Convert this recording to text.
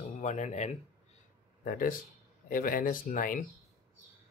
1 and n, that is, if n is 9,